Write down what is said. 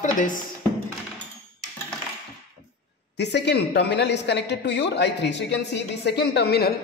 After this, the second terminal is connected to your I3. So you can see the second terminal